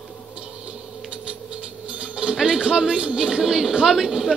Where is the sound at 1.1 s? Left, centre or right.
Right; by 3.7 s centre.